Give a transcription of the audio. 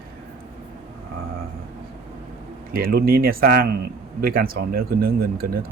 เหรียญรุ่นนี้เนี่ยสร้างด้วยกันสองเนื้อคือเนื้อเงินกับเนื้อทอง